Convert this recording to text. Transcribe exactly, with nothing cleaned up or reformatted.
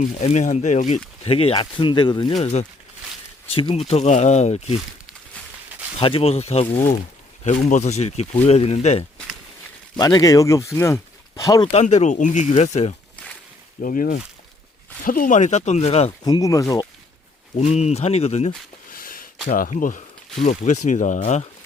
애매한데 여기 되게 얕은 데거든요. 그래서 지금부터가 이렇게 바지버섯하고 백운버섯이 이렇게 보여야 되는데, 만약에 여기 없으면 바로 딴 데로 옮기기로 했어요. 여기는 하도 많이 땄던 데라 궁금해서 온 산이거든요. 자, 한번 둘러보겠습니다.